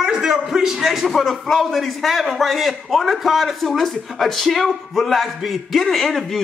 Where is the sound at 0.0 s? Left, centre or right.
Centre.